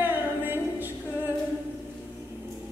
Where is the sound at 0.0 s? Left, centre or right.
Right.